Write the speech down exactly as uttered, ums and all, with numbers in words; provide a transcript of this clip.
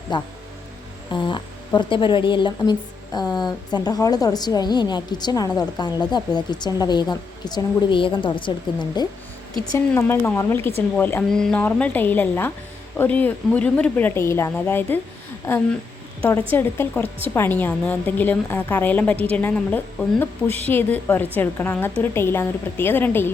ഇതാ പുറത്തെ പരിപാടിയെല്ലാം, means central hall തുടച്ച് കഴിഞ്ഞ് ഇനി ആ കിച്ചണാണ് തുടക്കാനുള്ളത്. അപ്പോൾ ഇതാ കിച്ചണിന്റെ വേഗം കിച്ചണും കൂടി വേഗം തുടച്ചെടുക്കുന്നുണ്ട്. കിച്ചൺ നമ്മൾ നോർമൽ കിച്ചൺ പോലെ നോർമൽ ടൈലല്ല, ഒരു മുരുമുരുപ്പുള്ള ടൈലാണ്. അതായത് തുടച്ചെടുക്കൽ കുറച്ച് പണിയാണ്. എന്തെങ്കിലും കറയെല്ലാം പറ്റിയിട്ടുണ്ടെങ്കിൽ നമ്മൾ ഒന്ന് പുഷ് ചെയ്ത് ഉരച്ചെടുക്കണം. അങ്ങനത്തെ ഒരു ടൈലാണ്, ഒരു പ്രത്യേകതരം ടൈലാണ്.